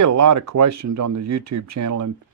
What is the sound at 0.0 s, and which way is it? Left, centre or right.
Speech, right.